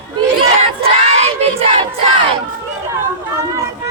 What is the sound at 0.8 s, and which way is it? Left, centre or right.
Child singing, centre.